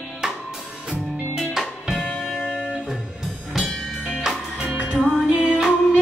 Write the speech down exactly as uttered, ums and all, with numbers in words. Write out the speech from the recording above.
Кто не умеет.